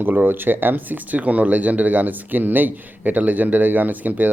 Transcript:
গুলো রয়েছে। M60-র কোনো লেজেন্ডারি গান স্কিন নেই, এটা লেজেন্ডারি গান স্কিন পেয়ে।